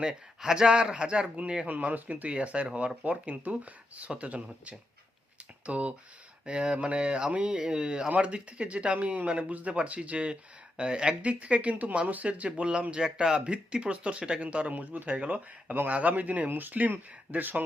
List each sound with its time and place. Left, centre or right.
0.1 s speech: centre
1.6 s speech: right
5.6 s speech: right
14.4 s speech: right
16.5 s speech: right